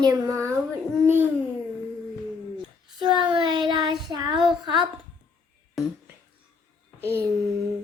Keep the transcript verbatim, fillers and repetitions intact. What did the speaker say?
The morning ช่วงเวลาเช้าครับ In.